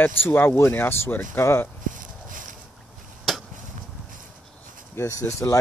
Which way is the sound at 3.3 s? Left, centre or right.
Centre.